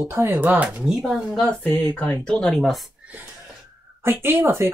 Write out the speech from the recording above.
答えは2番が正解となります。はい、A は正解。